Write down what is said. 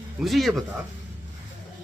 मुझे ये बता।